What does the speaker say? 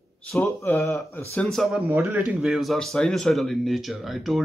So since our modulating waves are sinusoidal in nature, I told